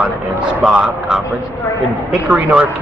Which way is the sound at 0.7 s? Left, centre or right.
Centre.